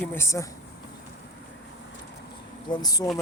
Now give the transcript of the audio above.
Плансона.